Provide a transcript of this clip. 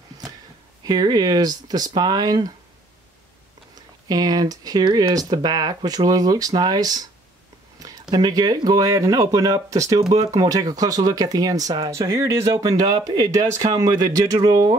Here is the spine, and here is the back, which really looks nice. Let me go ahead and open up the steelbook and we'll take a closer look at the inside. So here it is opened up. It does come with a digital